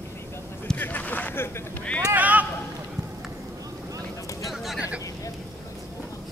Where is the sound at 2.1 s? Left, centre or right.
Right.